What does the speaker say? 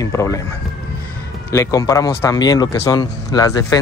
Sin problema. Le compramos también lo que son las defensas.